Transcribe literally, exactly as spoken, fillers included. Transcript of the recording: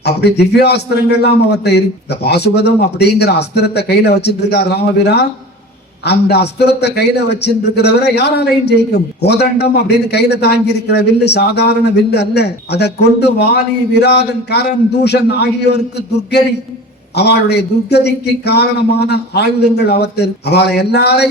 அப்படி திவ்யாஸ்திரங்கள்லாம் அவர்கிட்ட இருக்கு. இந்த பாசுபதம் அப்படிங்கிற அஸ்திரத்தை கையில வச்சுட்டு இருக்கார் ராமபிரான். அந்த அஸ்திரத்தை கையில வச்சுட்டு இருக்கிறவரை யாராலையும் ஜெயிக்கும். கோதண்டம் அப்படின்னு கையில தாங்கி இருக்கிற வில்லு சாதாரண வில்லு அல்ல. அதை கொண்டு வாலி, விராதன், கரன், தூஷன் ஆகியோருக்கு துர்க்கதி, அவளுடைய துர்கதிக்கு காரணமான ஆயுதங்கள் அவற்றை அவளை எல்லாரையும்.